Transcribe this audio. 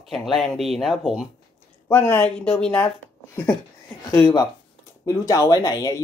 แข็งแรงดีนะครับผม ว่าไงอินโดมินัส คือแบบไม่รู้จะเอาไว้ไหนไง